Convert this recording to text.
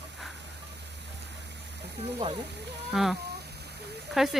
갈 수 있는 거 아니야? 어. 갈 수.